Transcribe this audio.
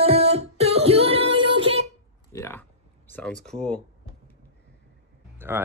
Yeah, sounds cool. All right.